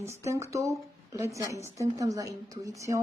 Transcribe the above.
Instynktu, leć za instynktem, za intuicją.